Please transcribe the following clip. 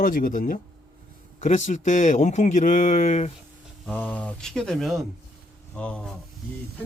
떨어지거든요. 그랬을 때 온풍기를 켜게 되면 이